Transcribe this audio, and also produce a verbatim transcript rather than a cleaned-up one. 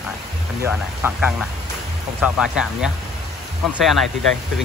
Đấy, phần nhựa này phẳng căng này, không sợ va chạm nhé. Con xe này thì đây, từ